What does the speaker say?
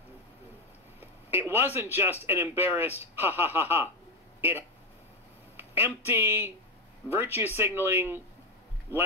It wasn't just an embarrassed ha ha ha ha. It empty virtue signaling.